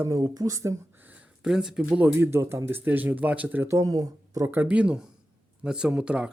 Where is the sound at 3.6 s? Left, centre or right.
Right.